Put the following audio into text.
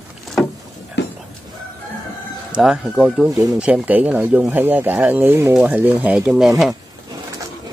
Đó thì cô chú anh chị mình xem kỹ cái nội dung, thấy giá cả ưng ý mua thì liên hệ cho em ha.